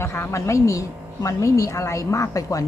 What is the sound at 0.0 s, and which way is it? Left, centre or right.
Speech, left.